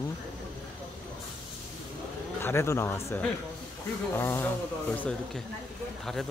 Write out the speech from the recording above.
다래도 나왔어요. 아, 벌써 이렇게 다래도.